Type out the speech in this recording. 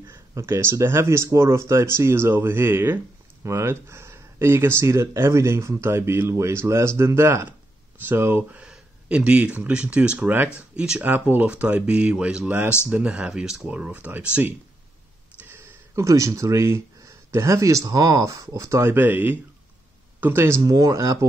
Okay, so the heaviest quarter of type C is over here, right? And you can see that everything from type B weighs less than that. So, indeed, conclusion 2 is correct. Each apple of type B weighs less than the heaviest quarter of type C. Conclusion 3. The heaviest half of type A contains more